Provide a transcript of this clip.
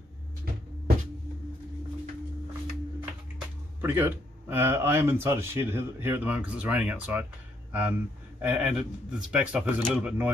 Pretty good. I am inside a shed here at the moment because it's raining outside, and this backstop is a little bit noisy.